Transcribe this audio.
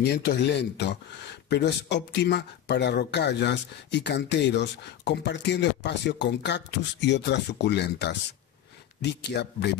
Es lento, pero es óptima para rocallas y canteros, compartiendo espacio con cactus y otras suculentas. Dyckia.